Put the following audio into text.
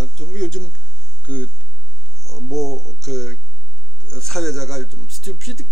좀 요즘 그 사회자가 요즘 stupid.